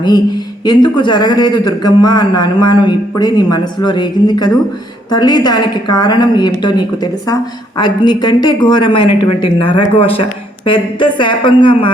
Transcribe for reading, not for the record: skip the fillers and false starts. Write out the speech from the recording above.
ఎందుకు జరగలేదు దుర్గమ్మ అన్న అనుమానం ఇప్పుడే నీ మనసులో రేగింది కదూ తల్లి. దానికి కారణం ఏమిటో నీకు తెలుసా? అగ్ని కంటే ఘోరమైనటువంటి నరఘోష పెద్ద శాపంగా.